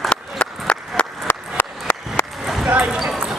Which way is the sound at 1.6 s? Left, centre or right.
Left.